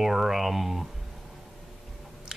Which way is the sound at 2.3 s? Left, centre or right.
Centre.